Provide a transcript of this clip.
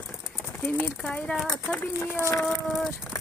Demir Kayra ata biniyor.